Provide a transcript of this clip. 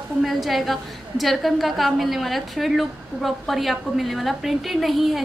आपको मिल जाएगा, जरकन का काम मिलने वाला है, thread look proper ही आपको मिलने वाला, प्रिंटेड नहीं है।